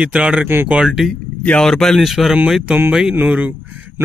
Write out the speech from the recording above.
ఈ థర్డ్ రకం క్వాలిటీ 50 రూపాయల నుంచి ప్రారంభమై 90, 100.